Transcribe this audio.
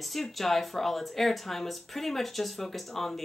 Sookjai, for all its airtime, was pretty much just focused on the